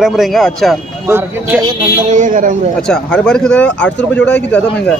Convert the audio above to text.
गरम रहेगा। अच्छा, तो मार्केट में ये ठंडा रही है, गरम रहे। अच्छा, हर बार की तरह 800 रुपये जोड़ा है कि ज़्यादा महंगा है?